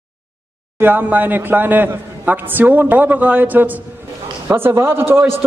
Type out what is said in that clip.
Wir haben eine kleine Aktion vorbereitet. Was erwartet euch?